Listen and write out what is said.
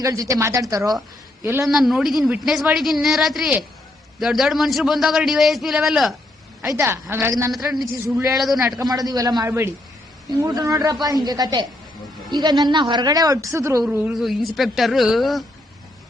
ಜೊತೆ ಮಾತಾಡ್ತಾರೋ ಎಲ್ಲ ನಾನು ನೋಡಿದ್ದೀನಿ, ವಿಟ್ನೆಸ್ ಮಾಡಿದ್ದೀನಿ. ನಿನ್ನೆ ರಾತ್ರಿ ದೊಡ್ಡ ದೊಡ್ಡ ಮನುಷ್ಯರು ಬಂದಾಗ DYSP level ಆಯ್ತಾ. ಹಾಗಾಗಿ ನನ್ನ ಹತ್ರ ಸುಳ್ಳು ಹೇಳೋದು, ನಾಟಕ ಮಾಡೋದು ಇವೆಲ್ಲ ಮಾಡಬೇಡಿ. ಹಿಂಗ್ ಊಟ ನೋಡ್ರಪ್ಪ, ಹಿಂಗೆ ಕತೆ. ಈಗ ನನ್ನ ಹೊರಗಡೆ ಒಟ್ಟಿಸಿದ್ರು ಅವರು ಇನ್ಸ್ಪೆಕ್ಟರು.